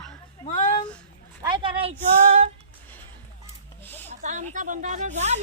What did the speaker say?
मग काय करायचं आता? आमचा बंधारा झाला.